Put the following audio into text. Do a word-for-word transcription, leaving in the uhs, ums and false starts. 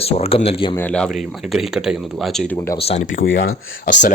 സ്വർഗം നൽകി നമ്മെ എല്ലാവരെയും അനുഗ്രഹിക്കട്ടെ എന്ന് ദുആ ചെയ്തുകൊണ്ട് അവസാനിപ്പിക്കുകയാണ്. അസ്സലാം.